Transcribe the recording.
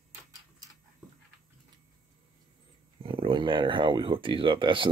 Doesn't really matter how we hook these up. That's